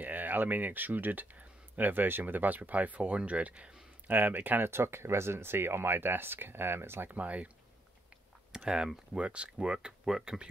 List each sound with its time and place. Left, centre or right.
0.0 s speech: right
4.1 s speech: right
4.6 s speech: right
7.2 s speech: right
8.5 s speech: centre
9.2 s speech: right